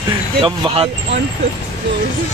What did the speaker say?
अब बात On fifth floor.